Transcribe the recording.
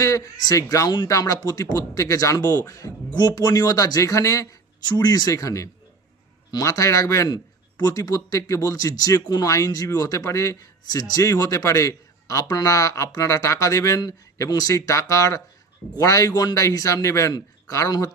সেই গ্রাউন্ডটা আমরা প্রত্যেকে জানবো। গোপনীয়তা যেখানে, চুরি সেখানে। মাথায় রাখবেন, প্রত্যেককে বলছি, যে কোনো আইনজীবী হতে পারে, সে যেই হতে পারে, আপনারা টাকা দেবেন এবং সেই টাকার কড়াই গন্ডায় হিসাব নেবেন। কারণ হচ্ছে।